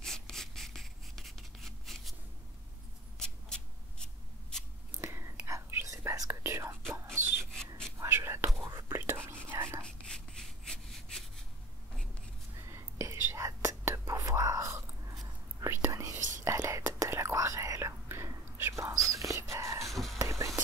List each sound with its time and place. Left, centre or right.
0.0 s writing: centre
3.2 s a sound: centre
5.0 s whispering: right
7.2 s rub: right
8.2 s whispering: right
9.8 s a sound: centre
12.6 s whispering: right
19.8 s whispering: centre
20.2 s whispering: right